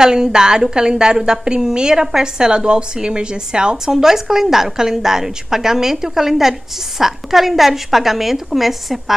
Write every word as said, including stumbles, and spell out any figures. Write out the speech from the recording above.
Calendário, o calendário da primeira parcela do auxílio emergencial. São dois calendários, o calendário de pagamento e o calendário de saque. O calendário de pagamento começa a ser pago